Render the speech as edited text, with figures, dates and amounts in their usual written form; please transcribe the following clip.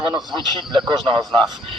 Воно звучить для кожного з нас.